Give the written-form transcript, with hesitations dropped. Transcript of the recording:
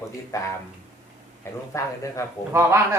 กดติดตาม ให้ลุงฟังกันด้วยครับผม พอว่างนะ